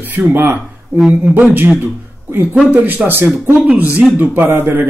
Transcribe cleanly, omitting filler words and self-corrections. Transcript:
Filmar um bandido enquanto ele está sendo conduzido para a delegacia.